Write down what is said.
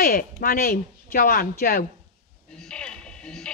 It. My name, Joanne, Joe.